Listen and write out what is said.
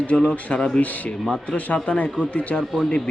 ঝলক সারা বিশ্বে। মাত্র 7 আনা 1 রত্তি 4 পয়েন্টে।